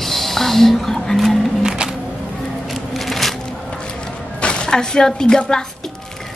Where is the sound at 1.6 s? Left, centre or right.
Centre.